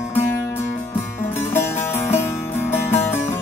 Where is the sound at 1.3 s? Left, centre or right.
Centre.